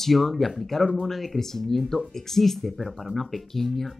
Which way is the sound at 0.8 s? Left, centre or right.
Centre.